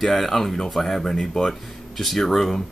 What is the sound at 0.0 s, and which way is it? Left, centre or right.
Speech, centre.